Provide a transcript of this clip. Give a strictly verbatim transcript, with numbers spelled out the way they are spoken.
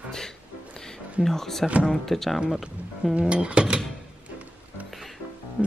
Миний охин сайхан унтаж амар.